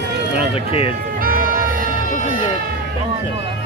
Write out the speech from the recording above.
When I was a kid. Those things are expensive.